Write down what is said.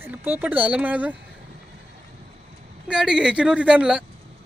पोपट झालं माझं. गाडी घ्यायची नव्हती त्यांना.